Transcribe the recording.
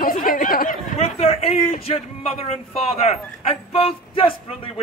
With their aged mother and father, and both desperately.